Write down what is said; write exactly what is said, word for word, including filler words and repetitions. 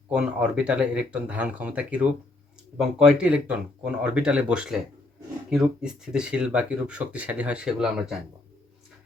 কোন অরবিটালে ইলেকট্রন ধারণ ক্ষমতা কীরূপ এবং কয়টি ইলেকট্রন কোন অরবিটালে বসলে কীরূপ স্থিতিশীল বা কীরূপ শক্তিশালী হয়, সেগুলো আমরা জানব।